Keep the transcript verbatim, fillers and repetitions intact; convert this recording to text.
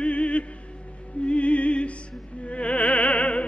И свет.